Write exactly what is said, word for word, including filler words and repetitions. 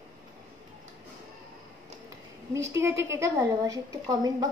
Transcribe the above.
মিষ্টি খেতে কে কে ভালোবাসে একটু কমেন্ট।